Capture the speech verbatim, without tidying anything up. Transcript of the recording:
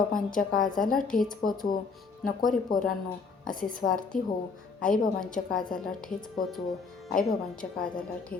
बाबांच्या काळजाला ठेच पोचवू नको रे पोरांनो, असे स्वार्थी होऊ. आईबाबांच्या काळजाला ठेच पोचवू, आईबाबांच्या काळजाला ठेच.